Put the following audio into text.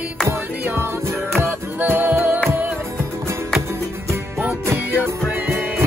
Before the altar of the Lord. Won't be afraid.